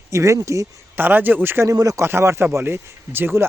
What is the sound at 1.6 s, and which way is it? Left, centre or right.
Speech, right.